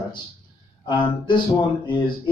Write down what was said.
And this one is